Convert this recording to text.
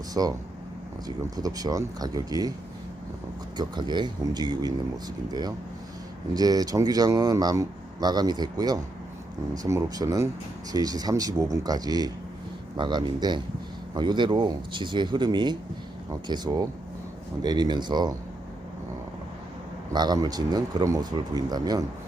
지금 풋옵션 가격이 급격하게 움직이고 있는 모습인데요. 이제 정규장은 마감이 됐고요. 선물 옵션은 3시 35분까지 마감인데 이대로 지수의 흐름이 계속 내리면서 마감을 짓는 그런 모습을 보인다면.